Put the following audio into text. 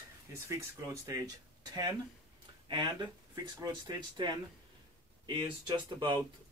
Is fixed growth stage 10, and fixed growth stage 10 is just about